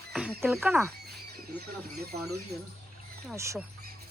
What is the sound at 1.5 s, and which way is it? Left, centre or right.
Speech, right.